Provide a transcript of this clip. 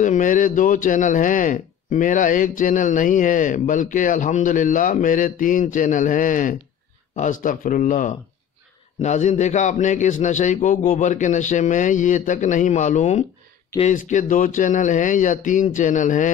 मेरे दो चैनल हैं, मेरा एक चैनल नहीं है, बल्कि अल्हम्दुलिल्लाह मेरे तीन चैनल हैं। अस्तगफिरुल्लाह। नाज़रीन, देखा आपने कि इस नशई को गोबर के नशे में ये तक नहीं मालूम कि इसके दो चैनल हैं या तीन चैनल हैं।